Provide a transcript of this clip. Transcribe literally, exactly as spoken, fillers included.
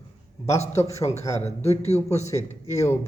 বাস্তব সংখ্যার দুইটি উপসেট এ ও।